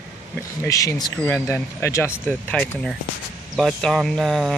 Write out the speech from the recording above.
machine screw and then adjust the tightener. But on